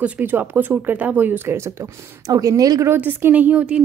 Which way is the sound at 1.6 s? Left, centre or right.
Right.